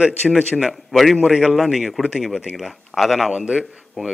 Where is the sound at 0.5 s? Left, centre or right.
Centre.